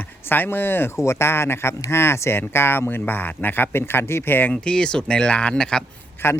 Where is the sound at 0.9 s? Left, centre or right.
Left.